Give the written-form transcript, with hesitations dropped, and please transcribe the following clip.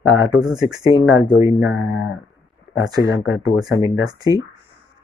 2016 I'll join Sri Lanka tourism industry.